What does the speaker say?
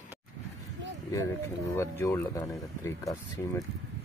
ये देखें व्यूअर, जोड़ लगाने का तरीका, सीमेंट।